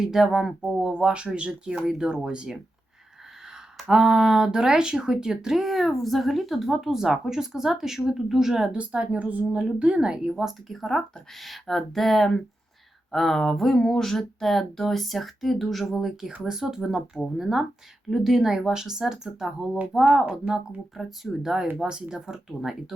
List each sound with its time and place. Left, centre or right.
0.0 s speech: centre
0.6 s speech: centre
3.8 s speech: centre
8.7 s speech: right
10.3 s speech: centre
19.9 s speech: centre